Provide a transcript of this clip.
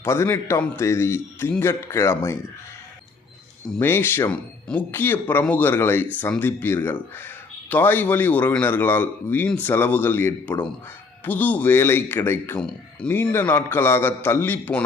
18ஆம் தேதி திங்கட்கிழமை. மேஷம், முக்கிய பிரமுகர்களை சந்திப்பீர்கள். தாய் வழி உறவினர்களால் வீண் செலவுகள் ஏற்படும். புது வேலை கிடைக்கும். நீண்ட நாட்களாக தள்ளி போன